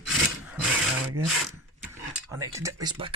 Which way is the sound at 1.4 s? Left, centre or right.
Centre.